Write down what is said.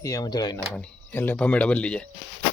એ આમાં ચડાવી નાખવાની, એટલે ભમેડા બદલી જાય.